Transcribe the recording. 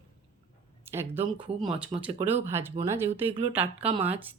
একদম খুব মচমচে করেও ভাজবো না, যেহেতু এগুলো টাটকা মাছ।